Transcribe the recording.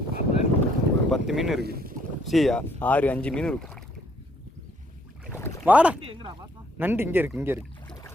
ஒரு 10 மீன் இருக்கு. சரி, 6 5 மீன் இருக்கும். வாடா, நண்டு இங்கே இருக்கு, இங்கே இருக்கு.